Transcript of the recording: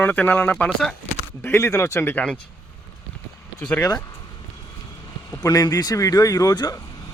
తినాలన్న పనస డైలీ తినొచ్చండి కానించి. చూసారు కదా, ఇప్పుడు నేను తీసే వీడియో ఈరోజు.